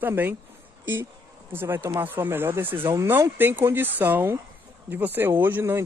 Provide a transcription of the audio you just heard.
Também. E você vai tomar a sua melhor decisão. Não tem condição de você hoje não.